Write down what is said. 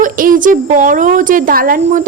এই যে বড় যে দালান মতো।